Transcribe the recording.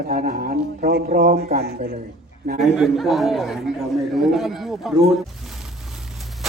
ทานอาหารพร้อมๆกันไปเลยนะให้เป็นพระอรหันต์เราไม่รู้ รู้